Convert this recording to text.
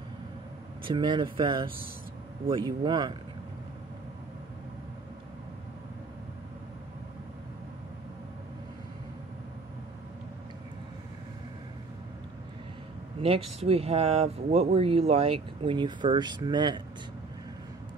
To manifest what you want. Next we have, what were you like when you first met?